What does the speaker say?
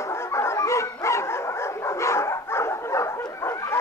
(no speech)